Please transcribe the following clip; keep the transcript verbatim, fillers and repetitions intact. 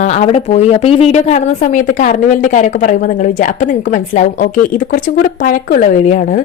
അവിടെ പോയി. അപ്പോൾ ഈ വീഡിയോ കാണുന്ന സമയത്ത് കാർണിവലിന്റെ കാര്യമൊക്കെ പറയുമ്പോൾ നിങ്ങൾ വിചാ അപ്പോൾ നിങ്ങൾക്ക് മനസ്സിലാവും, ഓക്കെ, ഇത് കുറച്ചും കൂടെ പഴക്കമുള്ള വീഡിയോ ആണ്.